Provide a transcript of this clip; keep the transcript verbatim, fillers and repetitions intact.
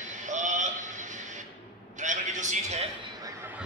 Driver की जो seat है।